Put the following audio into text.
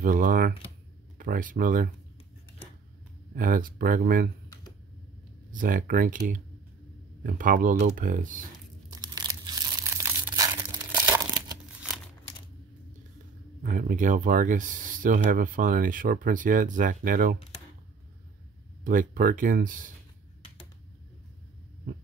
Villar, Bryce Miller, Alex Bregman, Zack Greinke, and Pablo Lopez. All right, Miguel Vargas. Still haven't found any short prints yet. Zach Neto, Blake Perkins.